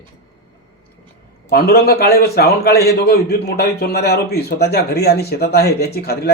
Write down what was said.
पांडुरंग काळे व श्रावण काळे हे दोघं विद्युत मोटारी चोरणारे आरोपी स्वतःच्या घरी आणि शेतात आहेत याची खात्री.